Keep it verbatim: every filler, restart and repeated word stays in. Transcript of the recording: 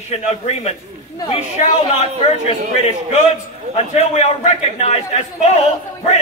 Agreement. We shall not purchase British goods until we are recognized as full British.